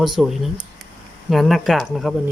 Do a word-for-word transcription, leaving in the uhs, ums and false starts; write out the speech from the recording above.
สวยนะ งานหน้ากากนะครับอันนี้